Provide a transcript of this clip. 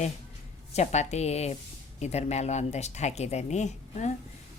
ಚಪಾತಿ ಇದ್ರ ಮೇಲೆ ಒಂದಷ್ಟು ಹಾಕಿದ್ದೇನೆ.